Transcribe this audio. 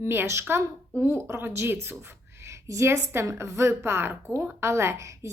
Mieszkam u rodziców. Jestem w parku, але